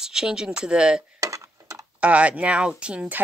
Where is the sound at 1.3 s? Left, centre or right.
Right.